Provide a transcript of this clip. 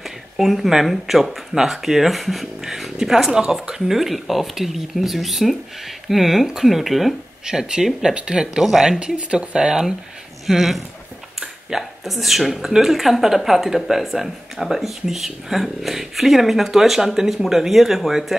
Und meinem Job nachgehe. Die passen auch auf Knödel auf, die lieben Süßen. Knödel, Schatzi, bleibst du heute da Valentinstag feiern? Ja, das ist schön. Knödel kann bei der Party dabei sein, aber ich nicht. Ich fliege nämlich nach Deutschland, denn ich moderiere heute.